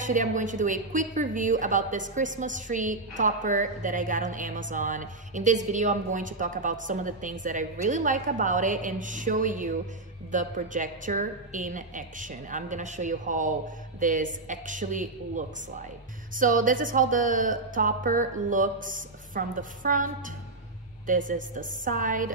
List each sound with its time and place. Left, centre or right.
0.0 s speech: right
21.1 s speech: right